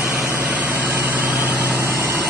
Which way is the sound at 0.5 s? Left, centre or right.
Right.